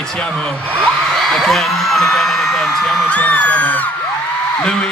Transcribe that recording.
Ti amo. Again and again and again. Ti amo, ti amo, ti amo. Louis.